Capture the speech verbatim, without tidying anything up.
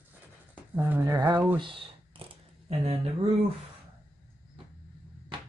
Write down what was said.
Lavender House, and then the roof.